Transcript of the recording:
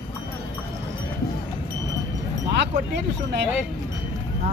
బాగా కొట్టేది.